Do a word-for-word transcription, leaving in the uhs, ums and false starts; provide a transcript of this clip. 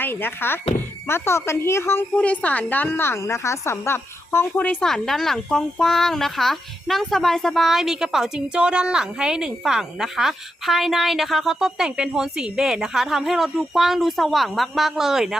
นะคะ มาต่อกันที่ห้องผู้โดยสารด้านหลังนะคะสำหรับห้องผู้โดยสารด้านหลังกว้างๆนะคะ นั่งสบายๆมีกระเป๋าจิงโจ้ด้านหลังให้หนึ่งฝั่งนะคะ ภายในนะคะเขาตกแต่งเป็นโทนสีเบจนะคะทำให้รถดูกว้างดูสว่างมากๆเลยนะ